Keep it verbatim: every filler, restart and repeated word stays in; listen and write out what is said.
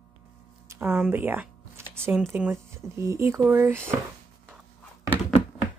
Um, but yeah, same thing with the Eco Earth.